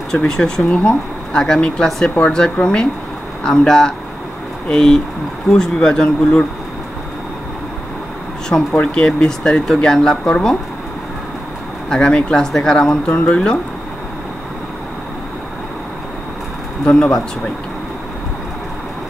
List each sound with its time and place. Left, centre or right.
0.1 s speech: centre
0.7 s speech: left
8.5 s speech: centre
11.9 s speech: centre
16.8 s speech: centre